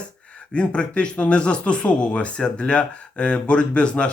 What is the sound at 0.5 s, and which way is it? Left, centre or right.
Speech, left.